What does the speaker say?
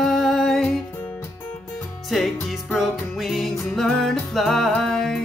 Take these broken wings and learn to fly.